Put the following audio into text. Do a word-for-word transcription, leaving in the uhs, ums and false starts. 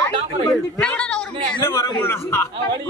உள்ள வர முடியல.